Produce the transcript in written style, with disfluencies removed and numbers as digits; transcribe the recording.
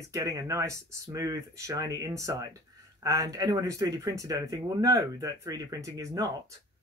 It's getting a nice, smooth, shiny inside. And anyone who's 3D printed anything will know that 3D printing is not